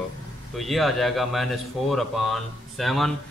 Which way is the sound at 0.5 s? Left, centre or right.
Centre.